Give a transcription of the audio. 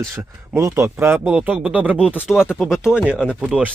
Молоток. Молоток би добре було тестувати по бетоні, а не по дошці.